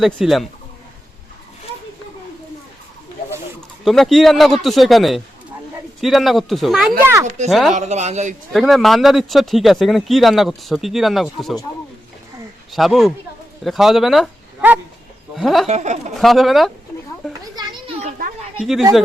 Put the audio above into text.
দেখছিলাম। তোমরা কি রান্না করতেছো এখানে? কি রান্না করতেছো? হ্যাঁ, এখানে মাঞ্জা দিচ্ছ, ঠিক আছে। এখানে কি রান্না করতেছো? কি কি রান্না করতেছো? সাবু। এটা খাওয়া যাবে না? হ্যাঁ, খাওয়া যাবে না? কি কি দিচ্ছ?